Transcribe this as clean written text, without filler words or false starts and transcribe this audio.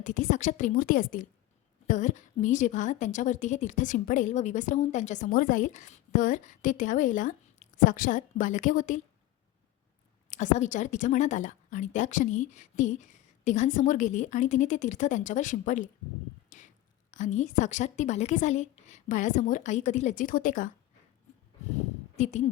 अतिथी साक्षात त्रिमूर्ती असतील, तर मी जेव्हा त्यांच्यावरती हे तीर्थ शिंपडेल व विवस्त्र होऊन त्यांच्यासमोर जाईल तर ते त्यावेळेला साक्षात बालके होतील, असा विचार तिच्या मनात आला. आणि त्या क्षणी ती तिघांसमोर गेली आणि तिने ते तीर्थ त्यांच्यावर शिंपडले आणि साक्षात ती बालके झाली. बाळासमोर आई कधी लज्जित होते का? ती तीन.